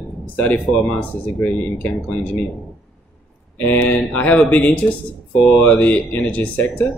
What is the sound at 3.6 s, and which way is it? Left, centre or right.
Speech, left.